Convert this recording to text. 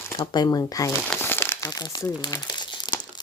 เขาไปเมืองไทย เขาก็ซื้อมา